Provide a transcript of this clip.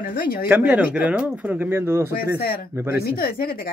El dueño, digo, Cambiaron, creo, ¿no? Fueron cambiando dos o tres, ser. Me parece. El mito decía que te